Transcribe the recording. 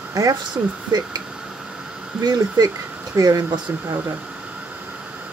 I have some thick, really thick clear embossing powder.